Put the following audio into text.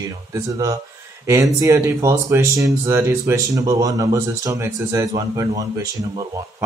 This is the NCERT first question, that is question number 1, number system exercise 1.1, question number 1.